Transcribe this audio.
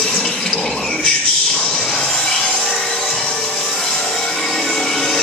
Tomalicious.